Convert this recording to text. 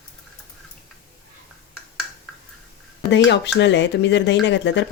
दही ऑप्शनल आहे, तुम्ही जर दही नाही घातलं तर.